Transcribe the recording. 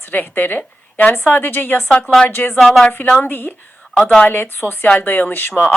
Rehberi. Yani sadece yasaklar, cezalar filan değil, adalet, sosyal dayanışma,